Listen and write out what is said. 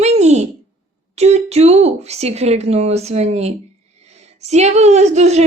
Мені. Тю-тю, всі крикнули свині. З'явилась дуже.